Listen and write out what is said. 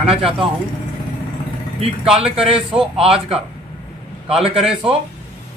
कहना चाहता हूं कि कल करे सो आज कर, कल करे सो।